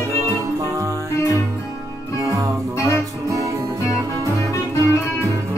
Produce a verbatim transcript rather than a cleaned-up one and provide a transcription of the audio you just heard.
Don't mind. No, no, that's for me.